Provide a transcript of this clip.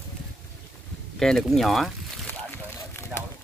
Cây này cũng nhỏ.